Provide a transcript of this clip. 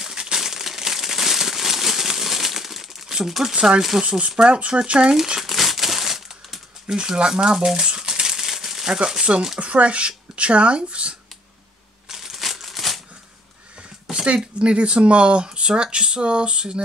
Some good sized Brussels sprouts for a change. Usually like marbles. I got some fresh chives. Steve needed some more sriracha sauce. He's